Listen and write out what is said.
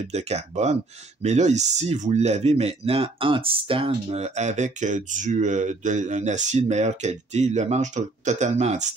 De carbone. Mais là, ici, vous l'avez maintenant en titane avec un acier de meilleure qualité. Le manche totalement en titane.